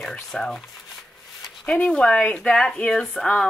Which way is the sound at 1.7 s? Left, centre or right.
Centre.